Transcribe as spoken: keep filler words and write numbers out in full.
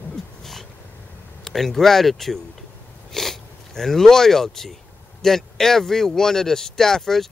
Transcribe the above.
And gratitude and loyalty than every one of the staffers.